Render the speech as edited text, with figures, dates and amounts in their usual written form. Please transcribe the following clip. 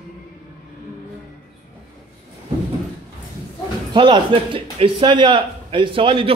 خلاص الثانية الثواني دي.